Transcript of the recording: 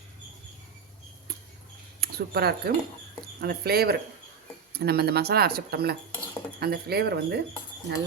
சூப்பராக இருக்குது. அந்த ஃப்ளேவர், நம்ம அந்த மசாலா அரைச்சி போட்டோம்ல, அந்த ஃப்ளேவர் வந்து நல்லா.